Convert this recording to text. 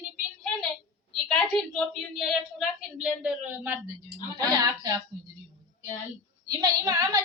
Pin હે ને, ઈ કાઢીને ટોપિયું ન્યા હેઠું રાખીને બ્લેન્ડર મારી દેજો. ભલે આખે આખું જ રહ્યું. કે હાલ. એમાં આમાં.